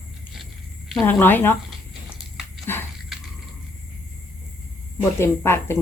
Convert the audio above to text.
มันหักน้อยเนาะ บ่เต็มปากเต็ม